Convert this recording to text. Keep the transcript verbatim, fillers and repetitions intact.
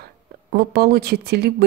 Вы получите либо